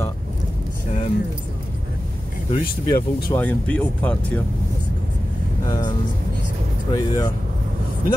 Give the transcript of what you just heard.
There used to be a Volkswagen Beetle parked here, right there. I mean,